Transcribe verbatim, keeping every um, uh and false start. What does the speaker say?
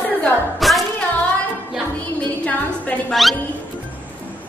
आइए यार, यानी मेरी चांस पहली बारी।